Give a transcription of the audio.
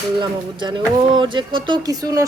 আল্লাহ মাবুদ জানে ও যে কত কিছু।